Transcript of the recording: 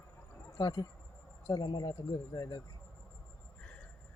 तात्या, चला, मला आता घरी जायला लागेल.